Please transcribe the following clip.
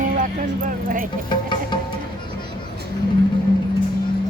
वाकून बघ बाई.